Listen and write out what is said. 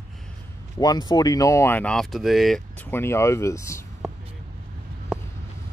149 after their 20 overs.